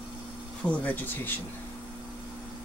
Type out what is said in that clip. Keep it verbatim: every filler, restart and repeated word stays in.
Full of vegetation.